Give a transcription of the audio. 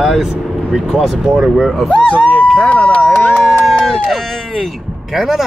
Guys, we crossed the border. We're officially in Canada. Hey! Hey! Canada.